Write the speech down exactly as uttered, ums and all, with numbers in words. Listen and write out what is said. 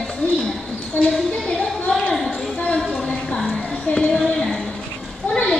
Su ida, cuando sintió que dos garras lo apresaban por la espalda y se elevó en el aire. Una le